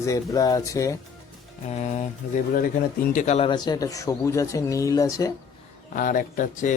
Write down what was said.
Zebra আছে। জেব্রার এখানে তিনটে কালার আছে, একটা সবুজ আছে, নীল আছে, আর একটা হচ্ছে।